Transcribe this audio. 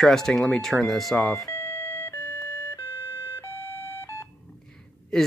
Interesting, let me turn this off, is